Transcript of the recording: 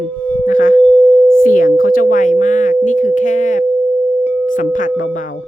นะคะ เสียงเขาจะไวมาก นี่คือแค่ สัมผัสเบาๆ